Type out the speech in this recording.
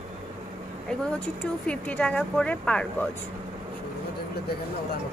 এগুলো হচ্ছে 250 টাকা করে পার গজ। দেখেন না।